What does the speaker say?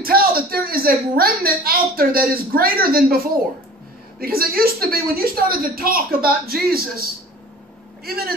Tell that there is a remnant out there that is greater than before. Because it used to be when you started to talk about Jesus, even in